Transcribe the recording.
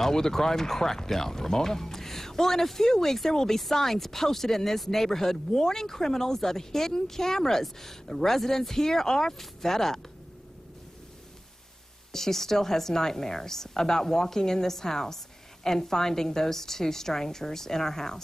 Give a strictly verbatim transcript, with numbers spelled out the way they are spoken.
Now with the crime crackdown, Ramona? Well, in a few weeks, there will be signs posted in this neighborhood warning criminals of hidden cameras. The residents here are fed up. She still has nightmares about walking in this house and finding those two strangers in our house.